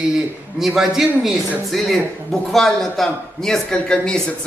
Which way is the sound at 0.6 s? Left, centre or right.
Centre.